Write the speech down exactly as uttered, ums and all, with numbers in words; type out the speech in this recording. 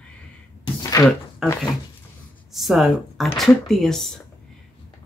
But, okay. So I took this.